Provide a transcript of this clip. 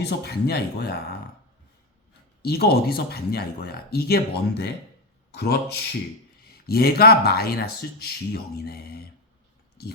어디서 봤냐 이거야. 이거 어디서 봤냐 이거야. 이게 뭔데? 그렇지. 얘가 마이너스 G0이네.